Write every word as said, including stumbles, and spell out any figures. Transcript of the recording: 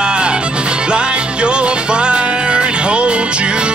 Light your fire and hold you.